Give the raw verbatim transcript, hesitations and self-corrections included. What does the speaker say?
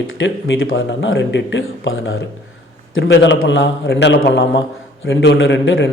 எட்டு, மீதி பதினாறுனா ரெண்டு எட்டு பதினாறு. திரும்ப எதால் பண்ணலாம்? ரெண்டால் பண்ணலாமா? ரெண்டு ஒன்று ரெண்டு, ரெண்டு.